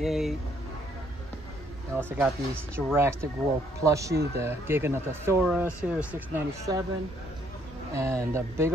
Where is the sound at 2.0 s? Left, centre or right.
Centre.